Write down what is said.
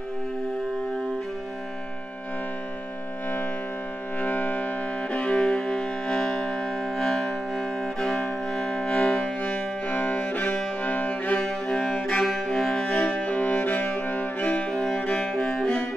(no speech)